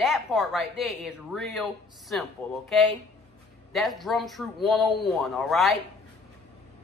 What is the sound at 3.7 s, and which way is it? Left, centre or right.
Speech, centre.